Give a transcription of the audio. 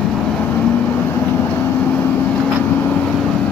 (no speech)